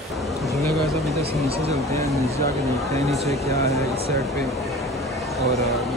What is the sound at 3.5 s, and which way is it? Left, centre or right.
Speech, centre.